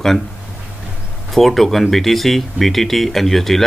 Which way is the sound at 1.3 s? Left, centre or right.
Centre.